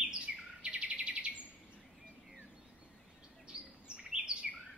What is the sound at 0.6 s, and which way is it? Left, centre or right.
Chirp, right.